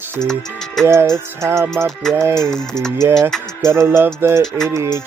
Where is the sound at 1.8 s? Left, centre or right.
Right.